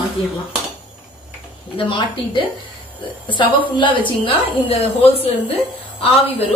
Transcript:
மாட்டிடலாம். இதை மாட்டிட்டு ஸ்டவ்வை ஃபுல்லா வச்சீங்கன்னா இந்த ஹோல்ஸ்ல இருந்து ஆவி வரும்.